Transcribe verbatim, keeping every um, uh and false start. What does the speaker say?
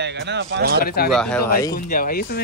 ना, पाँच परेशानी तू कुआ है भाई। तो भाई कुंज है भाई इसमें।